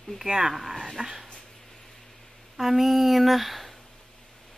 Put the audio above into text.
God. I mean,